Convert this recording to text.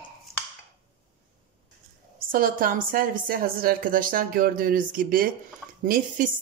Salatam servise hazır arkadaşlar. Gördüğünüz gibi nefis.